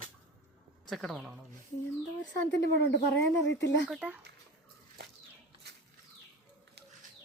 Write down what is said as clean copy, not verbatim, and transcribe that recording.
ചക്കയുടെ മണമാണോ? എന്തോ ഒരു സാധനത്തിന്റെ മണമുണ്ട്, പറയാനറിയത്തില്ല. നോക്കട്ടെ.